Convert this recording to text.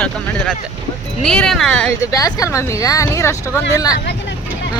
ಜಳಕ ಮಾಡಿದ್ರಾತ. ನೀರೇನ ಇದು ಬ್ಯಾಸ್ಕಲ್ ಮಮ್ಮಿಗ ನೀರು ಅಷ್ಟು ಬಂದಿಲ್ಲ.